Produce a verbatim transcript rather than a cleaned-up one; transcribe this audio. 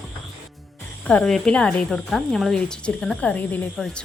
കറിവേപ്പില ആഡ് ചെയ്ത് കൊടുക്കാം. നമ്മൾ വേവിച്ച് വെച്ചിരിക്കുന്ന കറി ഇതിലേക്ക് ഒഴിച്ചു.